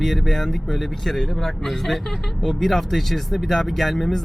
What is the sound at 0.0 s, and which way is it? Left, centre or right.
Speech, centre.